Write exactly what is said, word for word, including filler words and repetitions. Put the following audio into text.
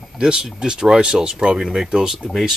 This, this dry cell is probably gonna make those. It may